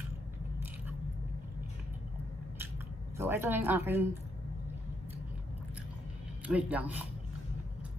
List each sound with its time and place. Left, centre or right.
3.2 s a woman's voice: centre
6.4 s a woman's voice: centre